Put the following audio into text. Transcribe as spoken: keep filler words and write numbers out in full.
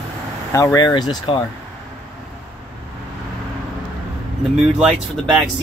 How rare is this car? The mood lights for the back seat.